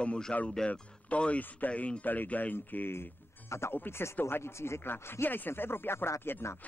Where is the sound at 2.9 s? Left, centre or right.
Left.